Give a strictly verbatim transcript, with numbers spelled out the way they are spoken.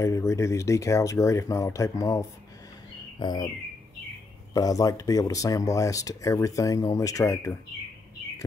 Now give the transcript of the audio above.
To redo these decals, great. If not, I'll tape them off. Uh, but I'd like to be able to sandblast everything on this tractor.